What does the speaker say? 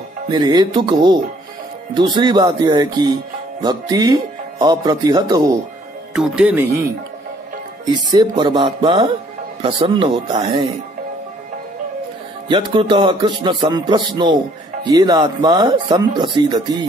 निर्हेतुक हो। दूसरी बात यह है कि भक्ति अप्रतिहत हो, टूटे नहीं। इससे परमात्मा प्रसन्न होता है। यत्कृतः कृष्ण संप्रश्नो येनात्मा संप्रसीदति।